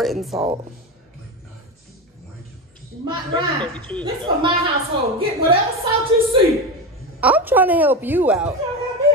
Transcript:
And salt. My Ryan, this for my household. Get whatever salt you see. I'm trying to help you out.